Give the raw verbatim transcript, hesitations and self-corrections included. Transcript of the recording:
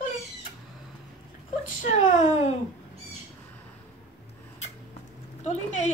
Dolly. Goed zo. Dolly, nee.